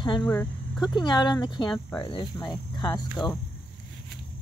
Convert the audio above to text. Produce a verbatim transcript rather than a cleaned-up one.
And we're cooking out on the campfire. There's my Costco.